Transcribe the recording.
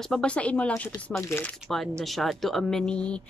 Tapos babasain mo lang siya, tapos mag-expand na siya to a mini.